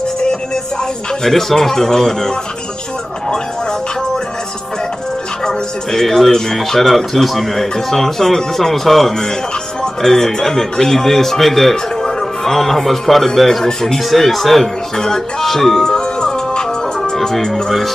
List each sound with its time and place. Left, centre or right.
1.2 s speech: centre
5.4 s a man's voice: centre
15.8 s music: centre
17.3 s speech: centre